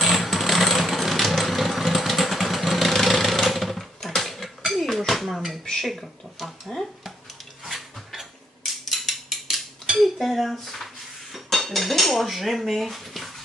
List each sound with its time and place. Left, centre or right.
0.0 s engine: centre
4.0 s dishes: centre
5.8 s speech: centre
7.6 s a sound: centre
11.3 s dishes: centre